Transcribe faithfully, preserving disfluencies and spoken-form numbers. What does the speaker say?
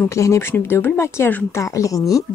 Donc لهنا باش نبداو بالمكياج نتاع العينين.